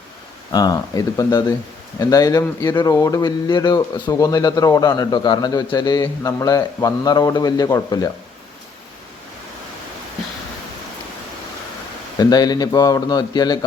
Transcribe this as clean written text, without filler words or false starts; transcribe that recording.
ഇതിപ്പോൾ എന്താ അത്? എന്തായാലും ഈ ഒരു റോഡ് വലിയൊരു സുഖമൊന്നുമില്ലാത്ത റോഡാണ് കേട്ടോ. കാരണം ചോദിച്ചാൽ നമ്മളെ വന്ന റോഡ് വലിയ കുഴപ്പമില്ല. എന്തായാലും ഇനിയിപ്പോൾ അവിടെ നിന്ന് എത്തിയാൽ.